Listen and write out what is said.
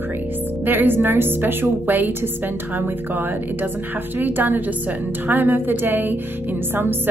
Increase. There is no special way to spend time with God. It doesn't have to be done at a certain time of the day, in some